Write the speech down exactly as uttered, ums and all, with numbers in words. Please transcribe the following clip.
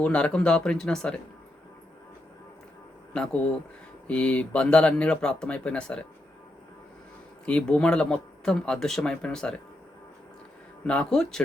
నరకం దాపురించినా సరే, నాకు ఈ బంధాలన్నీ కూడా ప్రాప్తమైపోయినా సరే, ఈ భూమండలం మొత్తం అదృశ్యమైపోయినా సరే, నాకు చెడు.